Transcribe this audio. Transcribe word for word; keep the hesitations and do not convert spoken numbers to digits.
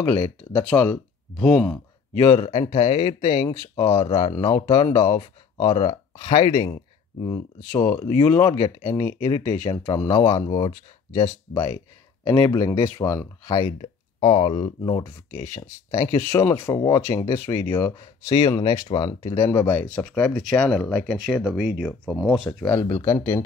It. That's all. Boom, your entire things are, uh, now turned off or, uh, hiding. Mm, so you will not get any irritation from now onwards just by enabling this one, hide all notifications. Thank you so much for watching this video. See you in the next one. Till then, bye bye. Subscribe the channel, like and share the video for more such valuable content.